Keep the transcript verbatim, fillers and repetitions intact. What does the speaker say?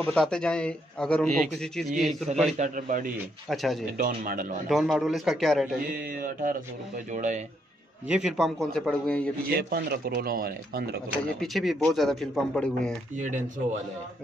बताते जाएं अगर उनको किसी चीज़ की। बॉडी है। अच्छा जी, डॉन मॉडल वाला। डॉन मॉडल, इसका क्या रेट है? ये अठारह सौ रुपये जोड़ा है। ये फ्यूल पंप कौन से पड़े हुए हैं? ये पीछे ये पंद्रह करोड़ों वाले, पंद्रह। अच्छा, ये पीछे भी बहुत ज़्यादा फ्यूल पंप पड़े हुए हैं। ये डेंसो वाले हैं।